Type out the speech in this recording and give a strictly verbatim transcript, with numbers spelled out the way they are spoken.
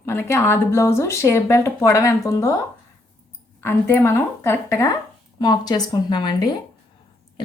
మనకి ఆది blouse shape belt పొడవు ఎంత ఉందో అంతే మనం కరెక్ట్గా మార్క్ చేసుకుంటున్నామండి.